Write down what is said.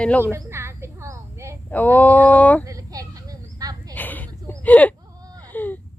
ล่มนะ นานเป็นห้องเด้ โอ้ เลยแข่งข้างหนึงมันต่ำแข่งข้างหนึงมันสูงโอ้ย